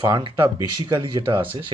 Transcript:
ফান্ডটা basically যেটা আছে।